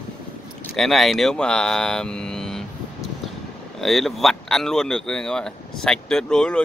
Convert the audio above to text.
Cái này nếu mà ấy là vặt ăn luôn được đây các bạn, sạch tuyệt đối luôn.